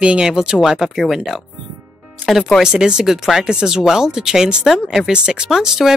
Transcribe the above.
being able to wipe up your window. And of course, it is a good practice as well to change them every 6 months to